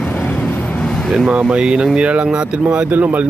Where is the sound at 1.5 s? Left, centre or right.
Centre.